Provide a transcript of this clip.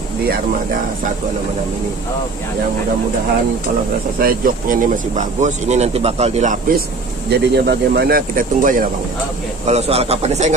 Di armada 166 ini. Oke, yang mudah-mudahan kalau rasa saya joknya ini masih bagus, ini nanti bakal dilapis. Jadinya bagaimana kita tunggu aja lah Bang. Oke. Kalau soal kapan saya nggak